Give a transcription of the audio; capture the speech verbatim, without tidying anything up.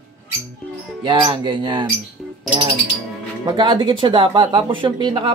Yan, ganyan. Yan. Magkakadikit siya dapat. Tapos yung pinaka